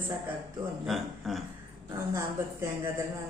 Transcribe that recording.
ಸಾಕಾಗ್ತು ಅಂದೆ. ನಾನು ಬತ್ತೆ ಹಂಗಾದ್ರೆ ನಾನು.